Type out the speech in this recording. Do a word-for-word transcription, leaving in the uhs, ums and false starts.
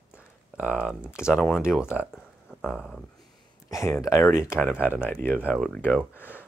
Um, 'cause I don't wanna deal with that. Um, and I already kind of had an idea of how it would go.